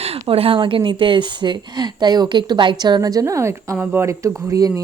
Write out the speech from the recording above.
ওরা আমাকে নিতে এসছে, তাই ওকে একটু বাইক চালানোর জন্য আমার বর একটু ঘুরিয়ে নিয়ে।